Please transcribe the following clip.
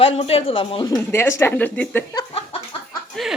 ಮುಟ್ಟೆ ಇರ್ತಲ್ಲ ದೇವ ಸ್ಟ್ಯಾಂಡರ್ಡ್ ದಿತ್ತು.